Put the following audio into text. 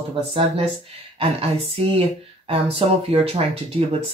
Of a sadness, and I see some of you are trying to deal with.